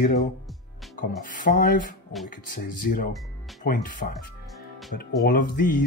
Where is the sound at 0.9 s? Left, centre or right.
Left.